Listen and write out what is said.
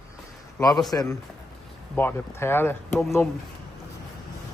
100%เบาะแบบแท้เลย นุ่มๆ